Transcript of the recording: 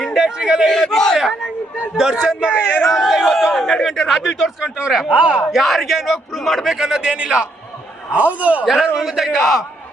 ಇಂಡಸ್ಟ್ರಿಗೆಲ್ಲ ಹೇಳೋದಿಷ್ಟೇ, ದರ್ಶನ್ ಮಗ ಏನು ಅಂತ ಇವತ್ತು 12 ಗಂಟೆ ರಾತ್ರಿ ತೋರ್ಸ್ಕೊಂತವ್ರೆ. ಯಾರಿಗೇನು ಹೋಗಿ ಪ್ರೂವ್ ಮಾಡ್ಬೇಕನ್ನೋದೇನಿಲ್ಲ. ಹೌದು. ಎಲ್ಲರಿಗೂ ಗೊತ್ತಾಯ್ತಾ?